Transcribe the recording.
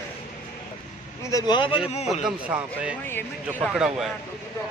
ये पदम सांप है जो पकड़ा हुआ है।